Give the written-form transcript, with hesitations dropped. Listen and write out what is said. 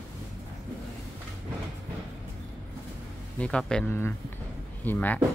นี่ก็เป็น หิมะ